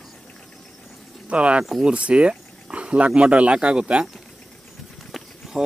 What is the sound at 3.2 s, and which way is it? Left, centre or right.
Speech, right.